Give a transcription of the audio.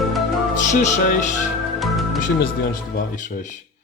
3, 6. Musimy zdjąć 2 i 6.